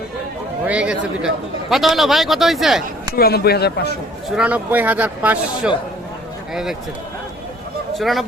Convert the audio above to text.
হয়ে গেছে দুইটা। কত হলো ভাই, কত হয়েছে? 94,500। 94,500। এই দেখছেন, 94।